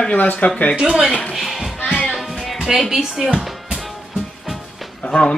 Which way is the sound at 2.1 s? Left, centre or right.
Centre.